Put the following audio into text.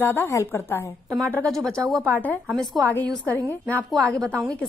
ज्यादा हेल्प करता है। टमाटर का जो बचा हुआ पार्ट है हम इसको आगे यूज करेंगे। मैं आपको आगे बताऊंगी किस